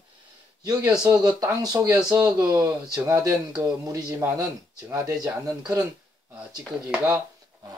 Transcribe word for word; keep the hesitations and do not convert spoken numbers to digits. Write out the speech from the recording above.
여기에서 그 땅 속에서 그 정화된 그 물이지만은 정화되지 않는 그런 어, 찌꺼기가.